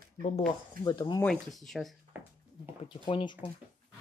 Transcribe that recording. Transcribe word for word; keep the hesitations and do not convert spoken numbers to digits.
Бабах в этом мойке сейчас. Потихонечку.